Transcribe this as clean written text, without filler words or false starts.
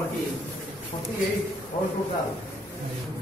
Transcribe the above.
48 all total.